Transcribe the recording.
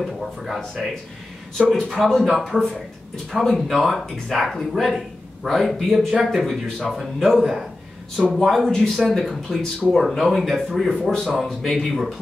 For God's sakes. So it's probably not perfect. It's probably not exactly ready, right? Be objective with yourself and know that. So why would you send the complete score knowing that 3 or 4 songs may be replaced?